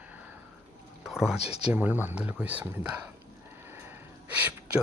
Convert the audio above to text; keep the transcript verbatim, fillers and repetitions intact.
도라지잼을 만들고 있습니다. 쉽죠?